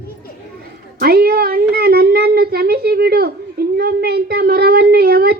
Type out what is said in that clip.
ಅಯ್ಯೋ ಅಣ್ಣ, ನನ್ನನ್ನು ಕ್ಷಮಿಸಿ ಬಿಡು. ಇನ್ನೊಮ್ಮೆ ಇಂಥ ಮರವನ್ನು ಯಾವತ್ತೂ.